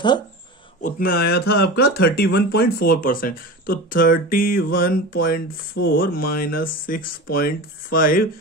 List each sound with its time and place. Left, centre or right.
0.8 s speech: left